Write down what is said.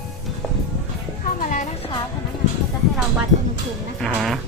เข้ามาแล้วนะคะ พนักงานก็จะให้เราวัดอุณหภูมินะคะ อ่าฮะ